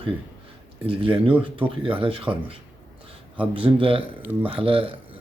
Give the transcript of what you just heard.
İlgileniyor, TOKİ ihale çıkarmıyor. Ha bizim de mahalle.